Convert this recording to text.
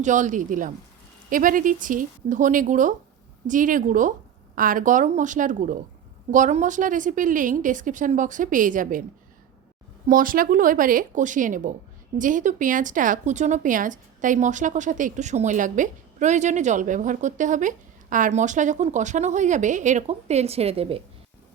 জল দিয়ে দিলাম। এবারে দিচ্ছি ধনে গুঁড়ো, জিরে গুঁড়ো আর গরম মশলার গুঁড়ো। গরম মশলা রেসিপির লিঙ্ক ডেসক্রিপশান বক্সে পেয়ে যাবেন। মশলাগুলো এবারে কষিয়ে নেব। যেহেতু পেঁয়াজটা কুচনো পেঁয়াজ, তাই মশলা কষাতে একটু সময় লাগবে, প্রয়োজনে জল ব্যবহার করতে হবে। আর মশলা যখন কষানো হয়ে যাবে এরকম তেল ছেড়ে দেবে।